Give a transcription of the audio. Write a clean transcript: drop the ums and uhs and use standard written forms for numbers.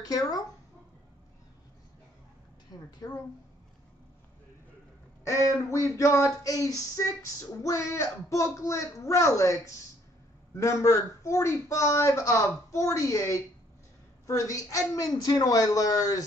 Kero. Tanner Kero. And we've got a six-way booklet relics, numbered 45 of 48 for the Edmonton Oilers,